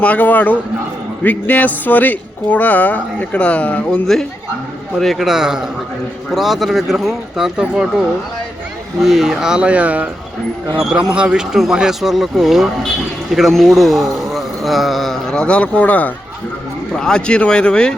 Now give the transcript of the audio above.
మగవాడు విఘ్నేశ్వరి కూడా ఇక్కడ ఉంది. మరి ఇక్కడ పురాతన విగ్రహం, దాంతోపాటు ఈ ఆలయ బ్రహ్మ విష్ణు మహేశ్వరులకు ఇక్కడ 3 రథాలు కూడా ప్రాచీనమైనవి.